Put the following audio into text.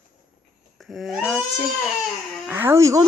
그렇지. 아우, 이건.